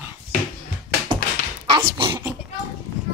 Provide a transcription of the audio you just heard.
Ass bag.